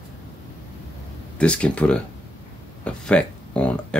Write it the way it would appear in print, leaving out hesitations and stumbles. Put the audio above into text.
This can put an effect on